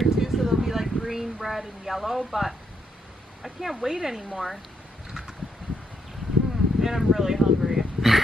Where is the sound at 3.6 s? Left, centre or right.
Centre.